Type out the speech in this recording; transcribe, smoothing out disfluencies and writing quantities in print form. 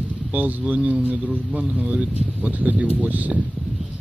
Позвонил мне дружбан, говорит, подходи в гости.